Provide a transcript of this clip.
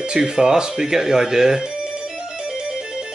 Too fast, but you get the idea.